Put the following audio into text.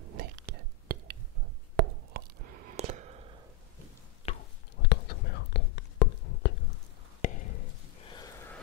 Négatif pour tout retransformer en positif. Et.